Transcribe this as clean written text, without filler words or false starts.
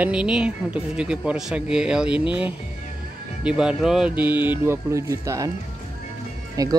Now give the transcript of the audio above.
Dan ini untuk Suzuki Forsa GL ini dibanderol di 20 jutaan. Nego.